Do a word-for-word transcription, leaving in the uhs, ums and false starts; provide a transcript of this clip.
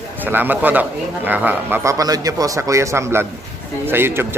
Salamat po, Doc. Aha, mapapanood niyo po sa Kuya Sam Vlog sa YouTube channel.